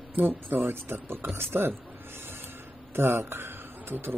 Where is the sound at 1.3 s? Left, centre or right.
Right.